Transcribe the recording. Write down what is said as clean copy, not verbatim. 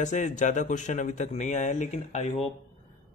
वैसे ज़्यादा क्वेश्चन अभी तक नहीं आया, लेकिन I hope.